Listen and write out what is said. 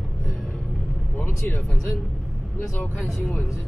我忘记了，反正那时候看新闻是。